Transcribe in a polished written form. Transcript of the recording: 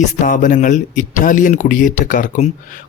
ഈ സ്ഥാപനങ്ങൾ ഇറ്റാലിയൻ കുടിയേറ്റക്കാർക്കും.